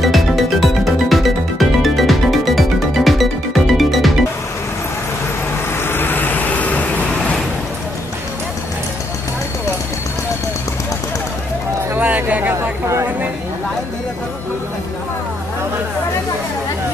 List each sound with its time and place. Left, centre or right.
0.0 s music: centre
5.9 s vehicle: left
11.9 s a sound: right